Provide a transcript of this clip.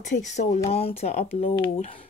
It takes so long to upload.